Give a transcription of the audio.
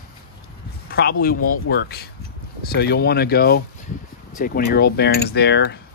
Probably won't work. So you'll want to go take one of your old bearings there.